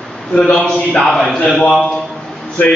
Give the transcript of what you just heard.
这个东西打反射光，所以。